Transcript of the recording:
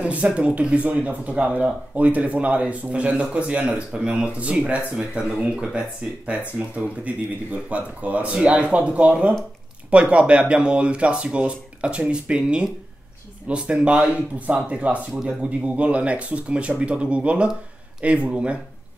Non si sente molto il bisogno di una fotocamera o di telefonare su. Facendo così hanno risparmiato molto sul prezzo, mettendo comunque pezzi molto competitivi tipo il quad core. Sì, ha il quad core. Poi qua, beh, abbiamo il classico accendi spegni, lo stand by, il pulsante classico di Google, Nexus, come ci ha abituato Google, e il volume.